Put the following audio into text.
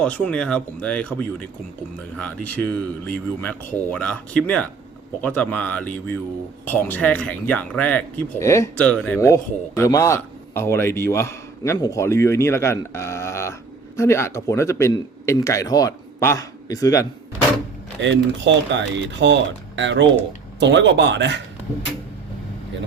ช่วงนี้ครับผมได้เข้าไปอยู่ในกลุ่มกลุ่มหนึ่งฮะที่ชื่อรีวิวแมคโครนะ คลิปเนี่ยผมก็จะมารีวิวของแช่แข็งอย่างแรกที่ผมเจอในแมคโคร เยอะมาก เอาอะไรดีวะ งั้นผมขอรีวิวไอ้นี่แล้วกัน ถ้าในอาจกับผมน่าจะเป็นเอ็นไก่ทอดปะไปซื้อกัน เอ็นข้อไก่ทอดแอโร่200กว่าบาทนะ